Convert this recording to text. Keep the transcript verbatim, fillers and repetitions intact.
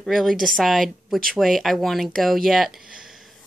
Really decide which way I want to go yet.